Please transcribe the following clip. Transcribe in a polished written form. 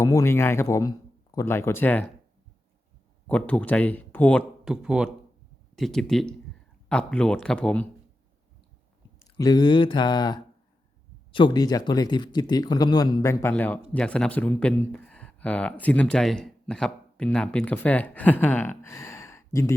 อมูลง่ายๆครับผม กดไลค์กดแชร์ กดถูกใจโพสต์ทุกโพสต์ที่กิติอัปโหลดครับผม หรือถ้าโชคดีจากตัวเลขที่กิติคนคำนวณแบ่งปันแล้ว อยากสนับสนุนเป็นสินน้ำใจนะครับ เป็นน้ำเป็นกาแฟ ยินดี